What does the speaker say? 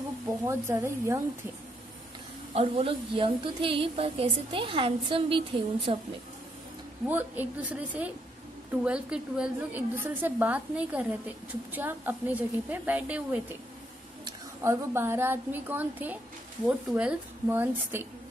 वो बहुत ज़्यादा यंग थे और वो लोग यंग तो थे ही, पर कैसे थे, हैंडसम भी थे उन सब में। वो एक दूसरे से 12 के 12 लोग एक दूसरे से बात नहीं कर रहे थे, चुपचाप अपने जगह पे बैठे हुए थे। और वो 12 आदमी कौन थे? वो 12 मंथ्स थे।